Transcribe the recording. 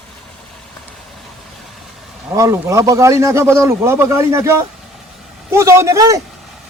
હવે લુગડા બગાડી નાખ્યો, બધા લુગડા બગાડી નાખ્યો. હું જાઉં નીકળે.